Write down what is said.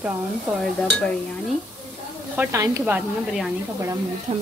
Down for the biryani. बहुत time के बाद ना बिरयानी का बड़ा मूड था।